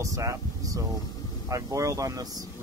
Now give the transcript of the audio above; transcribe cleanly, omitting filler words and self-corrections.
Sap. So I've boiled on this.